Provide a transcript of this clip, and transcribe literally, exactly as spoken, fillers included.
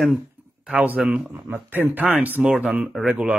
ten thousand, not ten times more than regular.